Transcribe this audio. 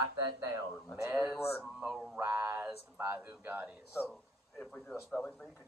That down. Mesmerized by who God is. So if we do a spelling bee, could